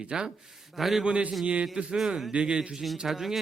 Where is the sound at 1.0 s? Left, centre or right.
Right.